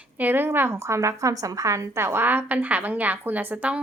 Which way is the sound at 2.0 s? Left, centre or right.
Right.